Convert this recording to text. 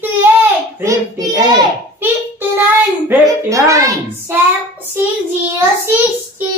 58, 58, 59, 59, 6 0 6.